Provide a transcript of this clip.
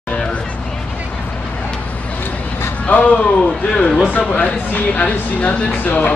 Ever. Oh, dude, what's up? I didn't see nothing, so.